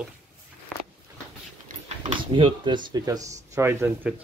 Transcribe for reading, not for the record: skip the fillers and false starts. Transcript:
Just mute this because Trident could